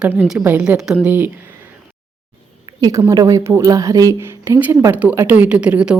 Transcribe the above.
అక్కడి నుంచి బయలుదేరుతుంది. ఇక మరోవైపు లహరి టెన్షన్ పడుతూ అటు ఇటు తిరుగుతూ.